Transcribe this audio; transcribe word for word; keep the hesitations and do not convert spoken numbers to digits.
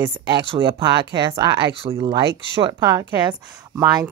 It's actually a podcast. I actually like short podcasts. Mine